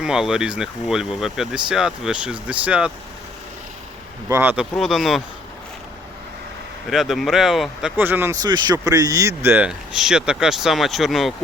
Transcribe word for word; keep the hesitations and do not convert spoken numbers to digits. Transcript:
Мало різних Volvo V п'ятдесят, V шістдесят. Багато продано. Рядом Мрео. Також анонсую, що приїде ще така ж сама чорного.